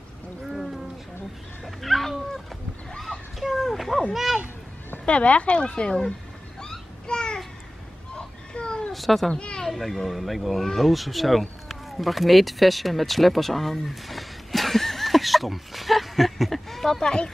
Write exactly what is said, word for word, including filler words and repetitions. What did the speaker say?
Wow. We hebben echt heel veel. Wat is dat dan? Lijkt wel, lijkt wel een huls of zo. Magneetvestje met slippers aan. Stom. Papa, ik